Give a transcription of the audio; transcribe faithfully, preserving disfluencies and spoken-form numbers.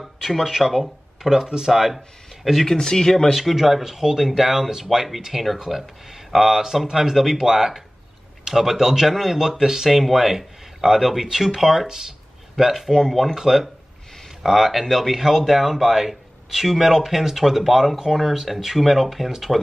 Too much trouble, put off to the side. As you can see here, my screwdriver is holding down this white retainer clip. Uh, sometimes they'll be black, uh, but they'll generally look the same way. Uh, there'll be two parts that form one clip, uh, and they'll be held down by two metal pins toward the bottom corners and two metal pins toward the